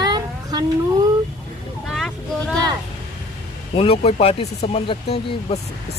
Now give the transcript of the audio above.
खन्नू, विकास। उन लोग कोई पार्टी से संबंध रखते हैं कि बस?